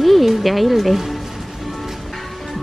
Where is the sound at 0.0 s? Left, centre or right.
Centre.